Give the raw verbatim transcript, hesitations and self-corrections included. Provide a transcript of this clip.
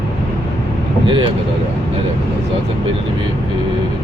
Nereye kadar yani? Nereye kadar? Zaten belirli bir e,